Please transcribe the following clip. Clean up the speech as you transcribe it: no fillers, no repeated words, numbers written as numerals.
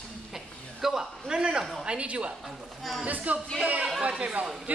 Okay, go up. No, no, no. I need you up. Just go plie, fouetté, roller.